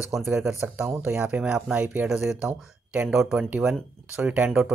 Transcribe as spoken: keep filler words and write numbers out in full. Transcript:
Configure कर सकता हूँ। तो यहाँ पे मैं अपना I P address दे देता हूँ ten dot twenty one sorry ten dot.